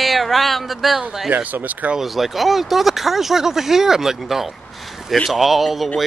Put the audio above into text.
Around the building. Yeah, so Miss Carl is like, oh, no, the car's right over here. I'm like, no, it's all the way.